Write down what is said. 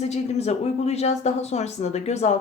Cildimize uygulayacağız. Daha sonrasında da göz altı.